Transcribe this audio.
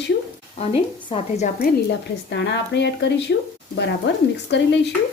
અને સાથે જ આપણે લીલા ફ્રેશ ધાણા આપણે એડ કરીશું. બરાબર મિક્સ કરી લઈશું.